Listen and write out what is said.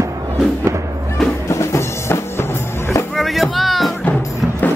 This is where we get loud.